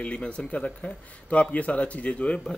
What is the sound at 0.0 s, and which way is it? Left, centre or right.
Speech, centre.